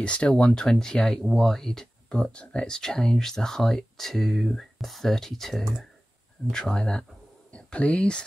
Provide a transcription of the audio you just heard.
It's still 128 wide, but let's change the height to 32 and try that. Please.